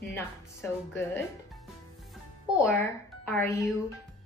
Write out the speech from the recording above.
Not so good? Or are you